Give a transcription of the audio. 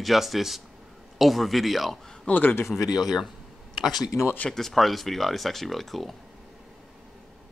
Justice over video. I'm gonna look at a different video here. Actually, you know what? Check this part of this video out. It's actually really cool.